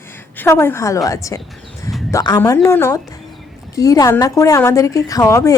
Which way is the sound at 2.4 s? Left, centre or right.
Left.